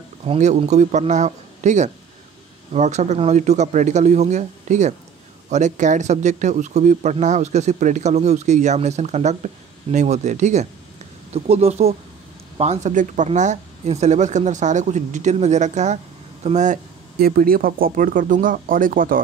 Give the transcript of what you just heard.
होंगे उनको भी पढ़ना है, ठीक है। वर्कशॉप टेक्नोलॉजी 2 का प्रैक्टिकल भी होंगे, ठीक है। और एक कैड सब्जेक्ट है उसको भी पढ़ना है, उसके सिर्फ प्रैक्टिकल होंगे, उसके एग्जामिनेशन कंडक्ट नहीं होते, ठीक है। तो कुल दोस्तों 5 सब्जेक्ट पढ़ना है। इन सिलेबस के अंदर सारे कुछ डिटेल में दे रखा है, तो मैं ये PDF आपको अपलोड कर दूंगा। और एक बात और।